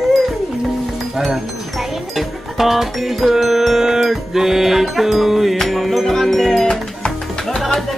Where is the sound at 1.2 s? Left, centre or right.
Centre.